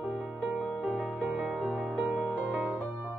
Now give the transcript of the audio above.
(no speech)